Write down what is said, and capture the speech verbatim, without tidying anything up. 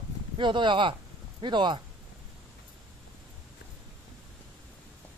呢度都有啊，呢度啊。